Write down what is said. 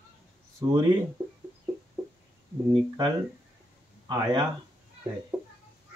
सूर्य निकल आया है।